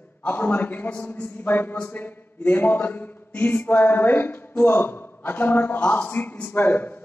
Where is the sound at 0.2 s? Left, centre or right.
Left.